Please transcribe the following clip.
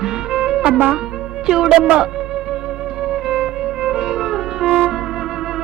అమ్మా చూడమ్మా.